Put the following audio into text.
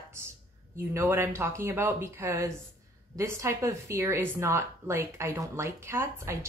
You know what I'm talking about, because this type of fear is not like I don't like cats.